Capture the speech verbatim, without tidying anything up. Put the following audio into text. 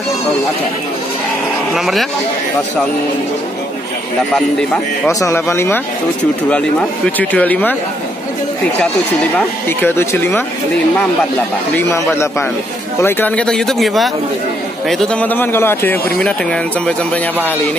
Oh, ada. Nomornya? nol delapan lima nol delapan lima tujuh dua lima tujuh dua lima tiga tujuh lima tiga tujuh lima lima empat delapan lima empat delapan. Kalau iklan kita YouTube nggih, Pak? Nah, itu teman-teman kalau ada yang berminat dengan cempe-cempenya Pak Ali ini.